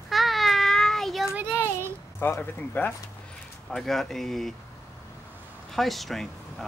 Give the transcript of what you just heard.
Hi, over there. Everything back. I got a high strength.